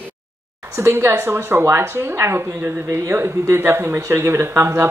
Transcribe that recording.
So thank you guys so much for watching. I hope you enjoyed the video. If you did, definitely make sure to give it a thumbs up.